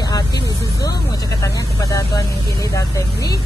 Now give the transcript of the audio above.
Team Isuzu mengucapkan tahniah kepada Tuan Mingkili dan family.